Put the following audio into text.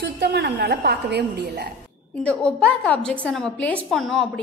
சுத்தமாக நம்மளால பார்க்கவே முடியல. இந்த ஒபாக் ஆப்ஜெக்ட்ஸை நம்ம பிளேஸ் பண்ணோம்.